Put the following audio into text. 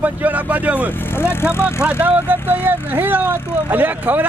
પંચીઓ આપવા દો અમે. એટલે ખેમા, ખાધા વગર તો યાર નહીં રવાતું અમે. અલ્યા ખવડા.